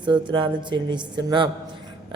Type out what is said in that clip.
స్తోత్రాలు చెల్లిస్తున్నాం.